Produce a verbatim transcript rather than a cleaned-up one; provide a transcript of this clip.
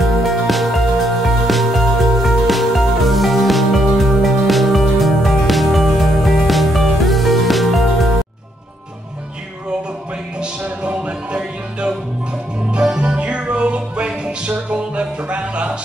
You roll away, circle left, there you go. You roll away, circle left, around I.